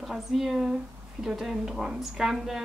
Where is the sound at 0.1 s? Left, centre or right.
Centre.